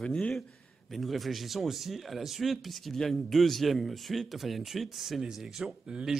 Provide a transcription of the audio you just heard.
Venir. Mais nous réfléchissons aussi à la suite, puisqu'il y a une deuxième suite, enfin il y a une suite, c'est les élections législatives.